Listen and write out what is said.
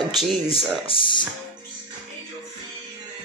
Jesus.